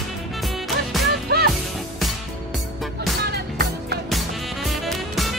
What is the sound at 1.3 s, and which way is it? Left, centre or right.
Music, right.